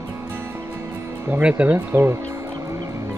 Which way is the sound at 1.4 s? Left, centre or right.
Right.